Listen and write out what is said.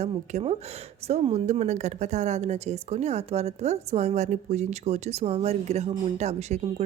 ముఖ్యము. సో ముందు మనం గణపతి ఆరాధన చేసుకొని ఆ తర్వాత స్వామివారిని పూజించుకోవచ్చు. స్వామివారి విగ్రహం ఉంటే అభిషేకం కూడా.